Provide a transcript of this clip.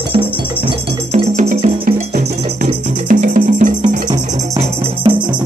(no speech)